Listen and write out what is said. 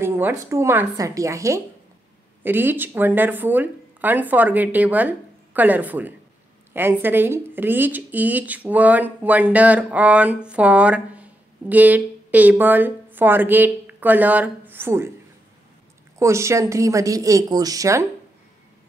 Words 2 मार्क्ससाठी आहे. Rich, wonderful, unforgettable, colourful. Answer येईल rich, each, one, wonder, on, for, get, table, forget, colour, full. Question थ्रीमधील एक question.